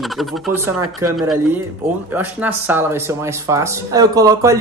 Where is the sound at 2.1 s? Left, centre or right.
Centre.